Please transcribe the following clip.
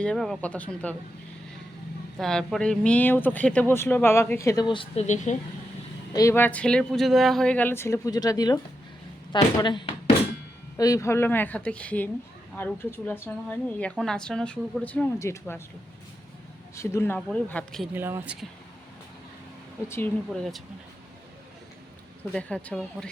যাবে, আবার কথা শুনতে হবে। তারপরে মেয়েও তো খেতে বসলো, বাবাকে খেতে বসতে দেখে। এইবার ছেলের পুজো দেওয়া হয়ে গেল, ছেলে পুজোটা দিল। তারপরে ওই ভাবলাম এক হাতে খেয়ে নিই, আর উঠে চুল আঁচড়ানো হয়নি, এই এখন আঁচড়ানো শুরু করেছিলাম, আমার জেঠু আসলো। সিঁদুর না পরে ভাত খেয়ে নিলাম আজকে। ওই চিরুনি পড়ে গেছে ওখানে। তো দেখা যাচ্ছে আবার পরে।